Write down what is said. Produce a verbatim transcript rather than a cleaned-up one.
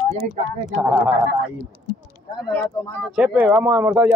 Chepe, vamos a almorzar ya.